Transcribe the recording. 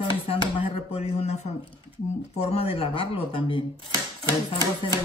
Suavizando más el repollo es una forma de lavarlo también. Esa agua se le